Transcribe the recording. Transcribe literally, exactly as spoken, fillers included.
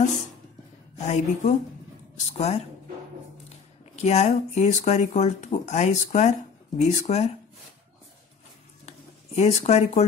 आइबीको square. के आयो? A square equal to I square B square, A square equal.